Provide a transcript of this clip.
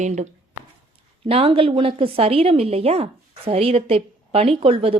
வேண்டும். நாங்கள் உனக்கு சரீரம் இல்லையா? சரீரத்தை பணி கொள்வது.